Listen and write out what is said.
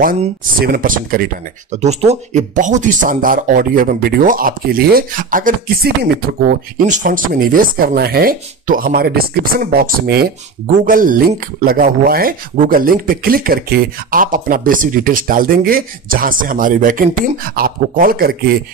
17% का रिटर्न है। तो दोस्तों ये बहुत ही शानदार ऑडियो एवं वीडियो आपके लिए। अगर किसी भी मित्र को इन फंड्स में निवेश करना है तो हमारे डिस्क्रिप्शन बॉक्स में गूगल लिंक लगा हुआ है, गूगल लिंक पे क्लिक करके आप अपना बेसिक डिटेल्स डाल देंगे, जहां से हमारी बैकएंड टीम आपको कॉल करके।